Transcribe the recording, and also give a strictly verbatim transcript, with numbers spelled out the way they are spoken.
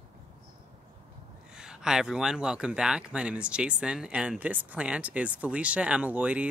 Hi everyone, welcome back. My name is Jason, and this plant is Felicia amyloides.